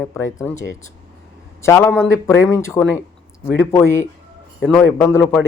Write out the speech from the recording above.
ప్రయత్నం చేయొచ్చు. చాలామంది ప్రేమించుకొని విడిపోయి ఎన్నో ఇబ్బందులు పడి.